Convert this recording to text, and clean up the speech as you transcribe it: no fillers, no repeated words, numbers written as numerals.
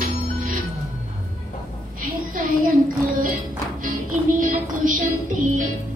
Hei sayangku, hari ini aku cantik.